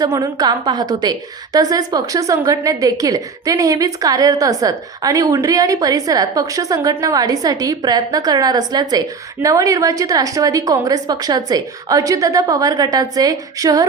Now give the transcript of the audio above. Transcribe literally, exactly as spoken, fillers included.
म्हणून काम पाहत होते. तसेच पक्ष संघटनेत देखील ते नेहमीच कार्यरत असत आणि उंड्री आणि परिसरात पक्ष संघटना वाढीसाठी प्रयत्न करणार असल्याचे नवनिर्वाचित राष्ट्रवादी काँग्रेस पक्षाचे अजितदादा पवार गटाचे शहर.